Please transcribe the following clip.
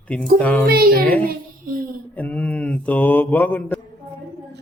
తింటా ఉంటే ఎంతో బాగుంటుంది.